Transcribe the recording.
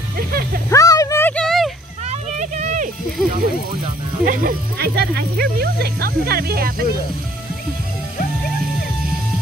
Hi, Maggie! Hi, Maggie! I said, I hear music. Something's got to be happening.